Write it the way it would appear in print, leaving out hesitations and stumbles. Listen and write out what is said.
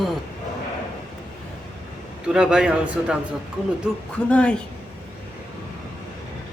তোরা ভাই আনছত আনছত, কোনো দুঃখ নাই।